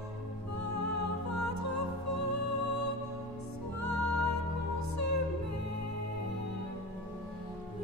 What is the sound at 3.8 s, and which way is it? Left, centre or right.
Music, left.